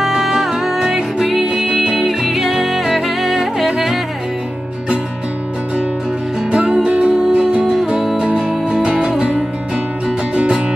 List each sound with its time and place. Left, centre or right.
0.0 s music: centre
6.5 s music: right
7.7 s music: centre